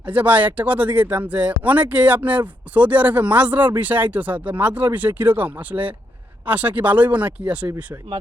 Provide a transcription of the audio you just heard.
আচ্ছা ভাই, একটা কথা দিকেতাম যে অনেকেই আপনার সৌদি আরবে মাজরার বিষয় আইতো স্যার, তো মাজরার বিষয় কীরকম আসলে, আশা কি ভালো হইব না কি আসলে এই বিষয়?